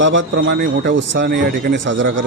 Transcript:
सालाबादप्रमाणे मोठ्या उत्साहाने या ठिकाणी साजरा करत.